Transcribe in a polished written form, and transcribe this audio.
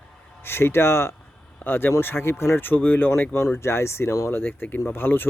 সেইটা যেমন শাকিব খানের ছবি হইলে অনেক মানুষ যায় সিনেমা হলে দেখতে, কিংবা ভালো ছবি।